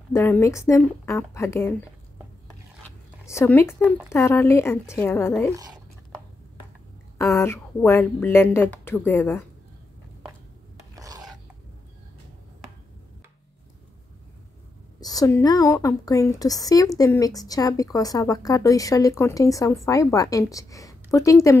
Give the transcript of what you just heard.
Then I mix them up again. So mix them thoroughly until they are well blended together. So now I'm going to sieve the mixture because avocado usually contains some fiber, and putting them